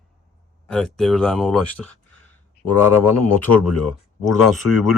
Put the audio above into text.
Evet, devir daime ulaştık. Bura arabanın motor bloğu. Buradan suyu